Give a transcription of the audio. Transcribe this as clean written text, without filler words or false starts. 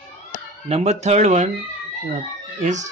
Number third one is